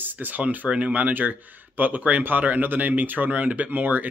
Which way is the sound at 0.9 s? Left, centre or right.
Right.